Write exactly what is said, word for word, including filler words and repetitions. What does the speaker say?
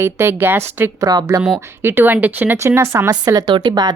అయితే gastric problem, ఇటువంటి చిన్న చిన్న సమస్యలతోటి బాధ.